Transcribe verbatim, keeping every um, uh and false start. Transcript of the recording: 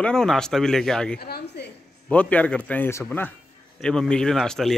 बोला ना, वो नाश्ता भी लेके आ गई। आराम से। बहुत प्यार करते हैं ये सब ना। ये मम्मी के लिए नाश्ता लिया।